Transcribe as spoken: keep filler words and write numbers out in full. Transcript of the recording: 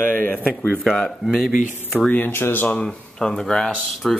I think we've got maybe three inches on, on the grass, three,